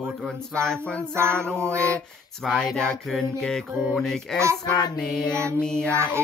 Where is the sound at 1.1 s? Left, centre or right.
Right.